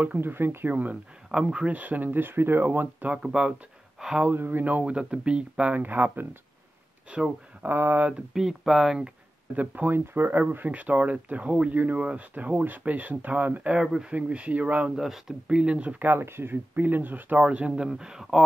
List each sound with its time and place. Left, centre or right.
0.0 s speech: right
0.3 s speech: right
1.3 s speech: centre; by 3.1 s right
3.1 s speech: centre
4.4 s speech: right
7.1 s speech: centre
7.6 s speech: right
8.1 s speech: centre
9.6 s speech: right
13.7 s speech: centre
14.1 s speech: right
15.0 s speech: centre
16.0 s speech: right
17.4 s speech: centre